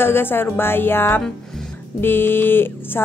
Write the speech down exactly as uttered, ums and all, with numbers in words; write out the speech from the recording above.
Guys, sayur bayam di.